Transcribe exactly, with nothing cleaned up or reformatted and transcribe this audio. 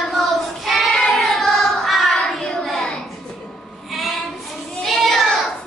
Most terrible argument. And still.